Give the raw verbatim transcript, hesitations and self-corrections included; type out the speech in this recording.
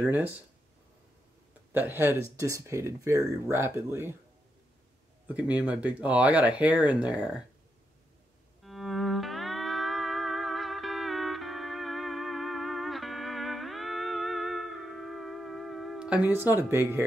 Bitterness. That head is dissipated very rapidly. Look at me and my big, oh, I got a hair in there. I mean, it's not a big hair.